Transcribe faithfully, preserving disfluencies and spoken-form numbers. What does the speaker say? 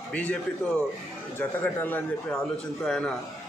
బీజేపీతో జతకట్టాలని చెప్పి ఆలోచనతో ఆయన.